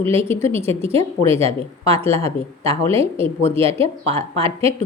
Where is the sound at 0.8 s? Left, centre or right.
Right.